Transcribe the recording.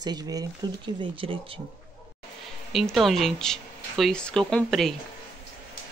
Vocês verem tudo que veio direitinho. Então, gente, foi isso que eu comprei.